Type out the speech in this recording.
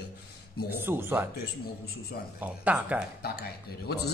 模糊速算，对，是模糊速算的。哦，大概。大概，对对，我只是。